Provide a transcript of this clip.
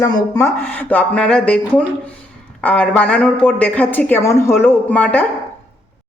উপমা। তো আপনারা দেখুন, আর বানানোর পর দেখাচ্ছি কেমন হলো উপমাটা।